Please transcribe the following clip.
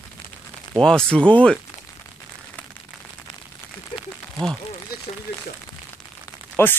わあ、すごい。あ。